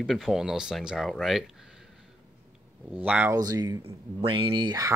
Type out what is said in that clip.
You've been pulling those things out, right? Lousy, rainy,